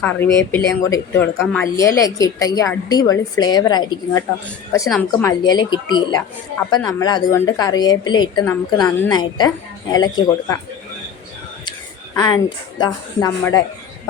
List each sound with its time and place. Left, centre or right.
0.0 s a woman's voice: centre
4.9 s a woman's voice: centre
5.4 s a woman's voice: centre
12.1 s a woman's voice: centre